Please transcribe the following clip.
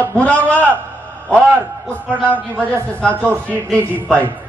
बुरा हुआ और उस परिणाम की वजह से सांचौर सीट नहीं जीत पाई।